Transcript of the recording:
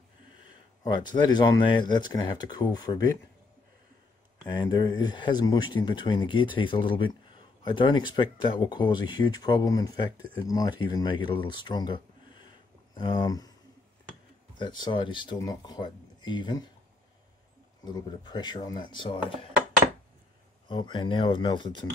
Alright, so that is on there. That's going to have to cool for a bit. And there, it has mushed in between the gear teeth a little bit. I don't expect that will cause a huge problem. In fact, it might even make it a little stronger. That side is still not quite even. A little bit of pressure on that side. Oh, and now I've melted some